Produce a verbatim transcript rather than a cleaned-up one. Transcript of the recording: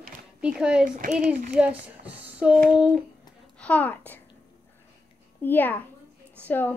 because it is just so hot. Yeah, so.